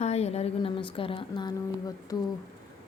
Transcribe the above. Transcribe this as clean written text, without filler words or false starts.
Hi, ಎಲ್ಲರಿಗೂ ನಮಸ್ಕಾರ. ನಾನು ಇವತ್ತು